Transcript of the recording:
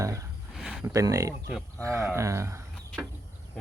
มันเป็นไอ้ เสื้อผ้า อ่า